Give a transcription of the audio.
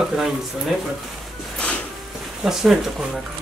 くないんですよね、これ。まあ、閉めるとこんな感じ。